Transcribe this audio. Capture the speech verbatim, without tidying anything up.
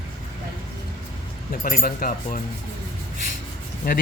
Nagpariban kapon. Nga.